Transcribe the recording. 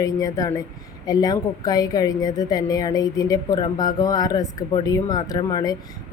കഴിഞ്ഞതാണ്. എല്ലാം കുക്കായി കഴിഞ്ഞത് തന്നെയാണ്. ഇതിന്റെ പുറം ഭാഗവും ആ റസ്ക് പൊടിയും മാത്രമാണ്.